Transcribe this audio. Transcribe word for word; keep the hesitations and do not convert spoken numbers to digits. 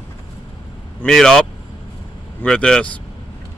Meet up with this.